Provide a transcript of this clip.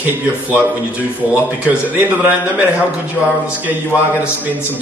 Keep you afloat when you do fall off, because at the end of the day, no matter how good you are on the ski, you are going to spend some